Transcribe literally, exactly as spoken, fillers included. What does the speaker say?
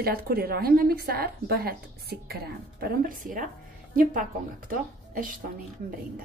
Cilat kur i rrahim me mikser, bëhet si krem. Për ëmbëlsira, një pako nga këto e shtoni mbrenda.